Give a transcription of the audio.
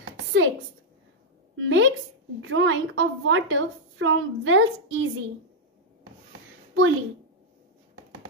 Sixth, makes drawing of water from wells easy. Pulley.